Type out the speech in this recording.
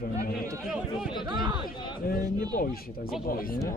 Nie boi się tak za bardzo, nie?